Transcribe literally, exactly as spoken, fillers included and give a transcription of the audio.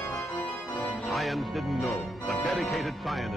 Science didn't know, but dedicated scientists.